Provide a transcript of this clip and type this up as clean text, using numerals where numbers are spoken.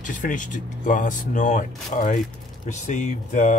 Just finished it last night. I received